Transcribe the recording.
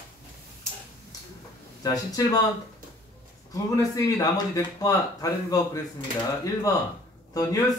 자, 17번. 부분의 쓰임이 나머지 넷과 다른 거 그랬습니다. 1번 The new